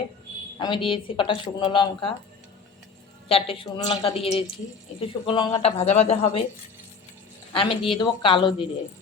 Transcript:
আমি দিয়েছি কটা শুকনো লঙ্কা, 4টে শুকনো লঙ্কা দিয়ে দিয়েছি। একটু শুকনো লঙ্কাটা ভাজা ভাজা হবে। আমি দিয়ে দেবো কালো জিরে।